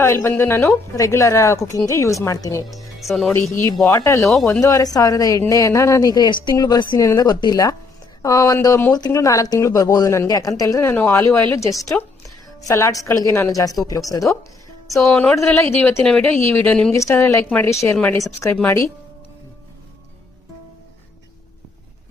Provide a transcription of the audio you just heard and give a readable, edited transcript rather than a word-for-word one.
Oil ಬಂದು ನಾನು regular ಕುಕಿಂಗ್ಗೆ use ಮಾಡ್ತೀನಿ. ಸೊ ನೋಡಿ, ಈ ಬಾಟಲ್ 1,500 ಎಣ್ಣೆಯನ್ನ ನಾನೀಗ ಎಷ್ಟು ತಿಂಗಳು ಬಳಸ್ತೀನಿ ಅನ್ನೋದು ಗೊತ್ತಿಲ್ಲ. ಒಂದು 3 ತಿಂಗಳು 4 ತಿಂಗಳು ಬರ್ಬೋದು ನನಗೆ. ಯಾಕಂತ ಹೇಳಿದ್ರೆ ನಾನು olive oil just ಸಲಾಡ್ಸ್ಗಳಿಗೆ ನಾನು ಜಾಸ್ತಿ ಉಪಯೋಗಿಸೋದು. ಸೊ ನೋಡಿದ್ರಲ್ಲ, ಇದು ಇವತ್ತಿನ ವಿಡಿಯೋ. ಈ ವಿಡಿಯೋ ನಿಮ್ಗೆ ಇಷ್ಟ ಆದರೆ ಲೈಕ್ ಮಾಡಿ, ಶೇರ್ ಮಾಡಿ, ಸಬ್ಸ್ಕ್ರೈಬ್ ಮಾಡಿ.